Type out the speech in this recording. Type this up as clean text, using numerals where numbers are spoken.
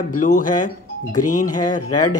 Blue है, green है, red.